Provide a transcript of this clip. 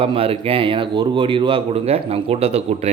இருக்கேன், எனக்கு 1 கோடி ரூபா கொடுங்க, நான் கூட்டத்தை கூட்டுறேன்.